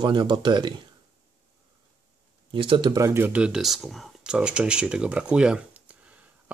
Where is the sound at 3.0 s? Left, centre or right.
Right.